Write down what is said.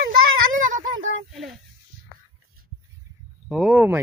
ও মাই।